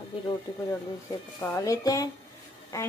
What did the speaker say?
अभी रोटी को जल्दी से पका लेते हैं।